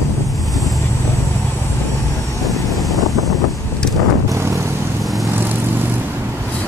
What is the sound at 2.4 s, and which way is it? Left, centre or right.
Vehicle, centre.